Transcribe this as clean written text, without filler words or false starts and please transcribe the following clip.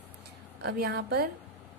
अब यहाँ पर।